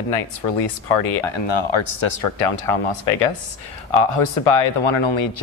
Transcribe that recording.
Midnight's release party in the Arts District downtown Las Vegas, hosted by the one and only